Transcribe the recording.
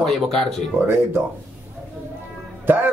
Bo karchi. Korekto.